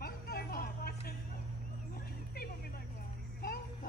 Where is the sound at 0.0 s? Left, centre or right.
Left.